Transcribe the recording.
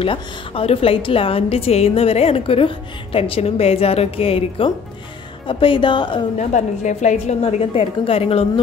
ആ ഒരു flight land ചെയ്യുന്നവരെ എനിക്കൊരു ടെൻഷനും ബേജാറും ഒക്കെ ആയിരിക്കും. അപ്പോൾ ഇതാ ഞാൻ പറഞ്ഞിട്ടില്ലേ, ഫ്ലൈറ്റിലൊന്നും അധികം തിരക്കും കാര്യങ്ങളൊന്നും.